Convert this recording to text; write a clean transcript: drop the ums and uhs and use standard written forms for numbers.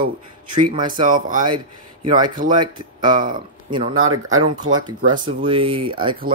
Treat myself. I collect, you know, I don't collect aggressively.